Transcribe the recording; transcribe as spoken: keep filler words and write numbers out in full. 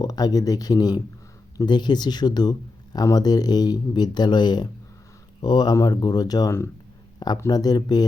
আগে দেখিনি, দেখেছি শুধু আমাদের এই বিদ্যালয়ে। ও আমার গুরুজন, আপনাদের পেয়ে।